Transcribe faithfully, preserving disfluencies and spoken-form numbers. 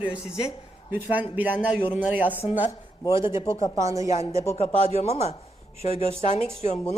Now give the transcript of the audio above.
Size? Lütfen bilenler yorumlara yazsınlar. Bu arada depo kapağını, yani depo kapağı diyorum ama şöyle göstermek istiyorum bunu.